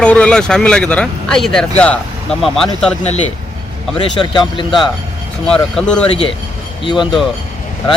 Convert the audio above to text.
ಅವರು ಎಲ್ಲ ಶಾಮೀಲಾಗಿದ್ದಾರೆ. ಆಗಿದ್ದಾರೆ. ಈಗ ನಮ್ಮ ಮಾನ್ವಿ ತಾಲೂಕಿನಲ್ಲಿ ಅಮರೇಶ್ವರ ಕ್ಯಾಂಪ್ಲಿಂದ ಸುಮಾರು ಕಲ್ಲೂರುವರೆಗೆ ಈ ಒಂದು.